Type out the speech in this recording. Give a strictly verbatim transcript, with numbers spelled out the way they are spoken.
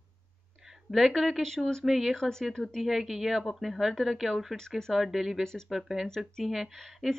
Black colour के shoes में ये खासियत होती है कि ये आप अपने हर तरह के आउटफिट्स के साथ डेली बेसिस पर पहन सकती हैं। इस।